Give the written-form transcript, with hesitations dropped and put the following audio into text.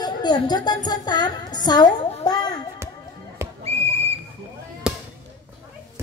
Điểm cho Tân Sơn 8, 6-3.